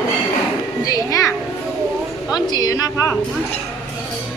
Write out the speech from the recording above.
Gì nhá? Con chị nó phải không?